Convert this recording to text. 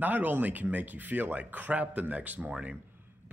Not only can make you feel like crap the next morning, but